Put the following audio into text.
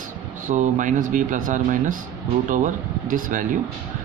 So minus b plus or minus root over this value.